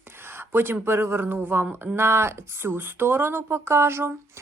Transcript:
Потім переверну вам на цю сторону, покажу.